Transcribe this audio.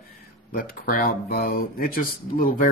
Let the crowd vote. It's just a little